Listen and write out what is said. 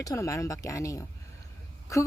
8,000원 만원밖에 안 해요.